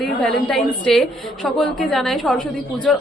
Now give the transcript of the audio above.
Valentine's day, সকলকে জানাই সরস্বতী পুজোর।